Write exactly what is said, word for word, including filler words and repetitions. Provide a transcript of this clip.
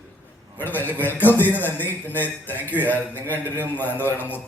ഇവിടെ welcome ചെയ്യുന്ന നന്ദി. പിന്നെ thank you യാർ. നിങ്ങൾ രണ്ടുപേരും എന്താ പറയുക.